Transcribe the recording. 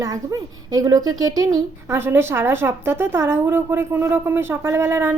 লাগবে, এগুলোকে কেটে নিই। আসলে সারা সপ্তাহ তো তাড়াহুড়ো করে কোনো রকমে সকালবেলা রান্না।